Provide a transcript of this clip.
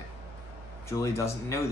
Julie doesn't know.